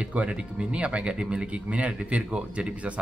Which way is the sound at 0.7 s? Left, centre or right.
Right.